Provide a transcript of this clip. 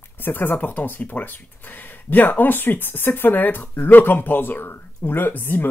C'est très important aussi pour la suite. Bien, ensuite, cette fenêtre, le Composer, ou le Zimmer.